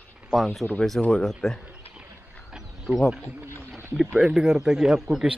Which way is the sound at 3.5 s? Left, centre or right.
Right.